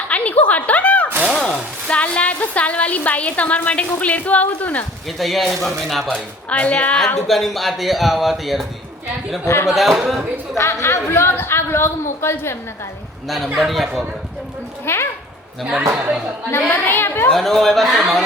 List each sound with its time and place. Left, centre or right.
0.1 s a sound: left
1.4 s a woman's voice: centre
5.0 s speech: centre
6.1 s a woman's voice: left
7.3 s speech: centre
9.4 s a woman's voice: left
9.6 s speech: centre
10.6 s a woman's voice: left
13.2 s speech: centre
14.9 s a woman's voice: left
15.9 s speech: right
16.6 s a woman's voice: left
17.3 s speech: centre